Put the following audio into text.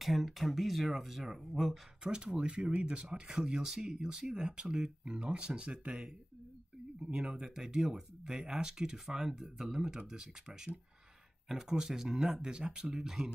Can be 0 of 0. Well, first of all, if you read this article, you'll see the absolute nonsense that they deal with. They ask you to find the limit of this expression, and of course, there's absolutely